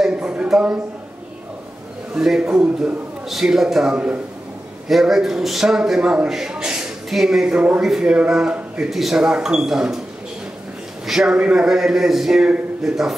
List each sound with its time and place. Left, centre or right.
0.0 s a sound: centre
0.5 s a man's voice: centre
2.1 s a man's voice: centre
4.8 s a man's voice: centre
11.1 s a man's voice: centre